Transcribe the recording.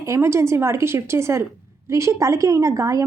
Emergency వార్డుకి shift చేశారు. రిషి తలకి అయిన గాయం.